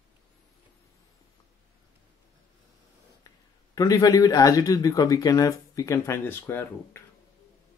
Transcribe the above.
25 leave it as it is because we can find the square root.